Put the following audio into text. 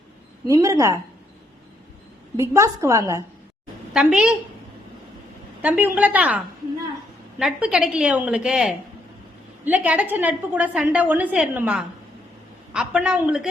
நிமிருங்க, big பாஸ்க்கு வாங்க. தம்பி, தம்பி, உங்களை தான். நட்பு கிடைக்கலையா உங்களுக்கு? இல்ல கிடைச்ச நட்பு கூட சண்டை ஒன்று சேரணுமா? அப்பனா உங்களுக்கு.